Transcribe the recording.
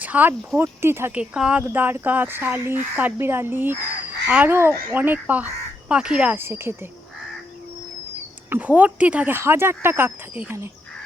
ছাদ ভর্তি থাকে কাক, দাঁড় কাক, শালিক, কাঠবিড়ালি, আরও অনেক পাখিরা আসে খেতে। ভর্তি থাকে, হাজারটা কাক থাকে এখানে।